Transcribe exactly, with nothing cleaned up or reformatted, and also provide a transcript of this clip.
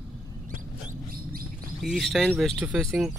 East and west facing.